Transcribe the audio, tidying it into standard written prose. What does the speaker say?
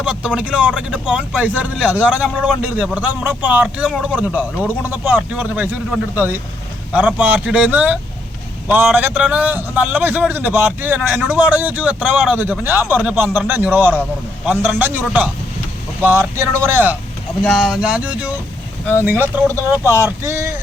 10 മണിക്ക് ലോഡറൊക്കെ ഇട്ട് അവൻ പൈസ തരുന്നില്ല. അത് കാരണം നമ്മളോട് വണ്ടി നിർത്തി. അപ്പുറത്തെ നമ്മുടെ പാർട്ടി നമ്മളോട് പറഞ്ഞു കേട്ടോ, ലോഡ് കൊണ്ടുവന്ന പാർട്ടി പറഞ്ഞു പൈസ കിട്ടിയിട്ട് വണ്ടി എടുത്താൽ മതി. കാരണം പാർട്ടിയുടെ നിന്ന് വാടക എത്രയാണ്, നല്ല പൈസ മേടിച്ചിട്ടുണ്ട്. പാർട്ടി എന്നോട് വാടക ചോദിച്ചു, എത്ര വാടക ചോദിച്ചു. അപ്പം ഞാൻ പറഞ്ഞു 12,500 വാടക എന്ന് പറഞ്ഞു. 12,500 കേട്ടോ. അപ്പോൾ പാർട്ടി എന്നോട് പറയാ. അപ്പം ഞാൻ ചോദിച്ചു, നിങ്ങൾ എത്ര കൊടുത്തുള്ള പാർട്ടി?